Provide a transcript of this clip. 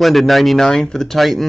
To 99 for the Titans.